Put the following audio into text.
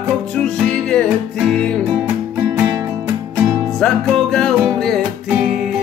Kog ću živjeti, za koga umrijeti.